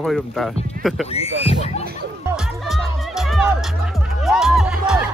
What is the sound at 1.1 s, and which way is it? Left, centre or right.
Speech, centre.